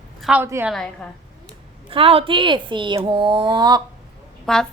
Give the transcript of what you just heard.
เข้าที่อะไรคะ เข้าที่46